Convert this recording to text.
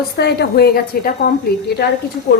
অবস্থা এটা হয়ে গেছে, এটা কমপ্লিট, এটা আর কিছু করব।